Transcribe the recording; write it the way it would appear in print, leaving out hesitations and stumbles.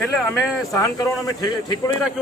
એટલે અમે સહન કરવાનો અમે ઠેકો લઈ રાખ્યો.